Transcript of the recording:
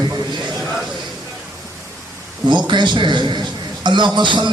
وہ کیسے ہے؟ اللہم صل۔